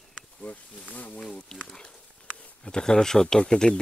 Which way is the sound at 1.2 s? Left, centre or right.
Left.